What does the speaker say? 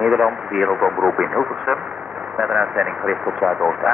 Nederland, Wereldomroep in Hilversum, met een uitzending gericht op Zuidoost.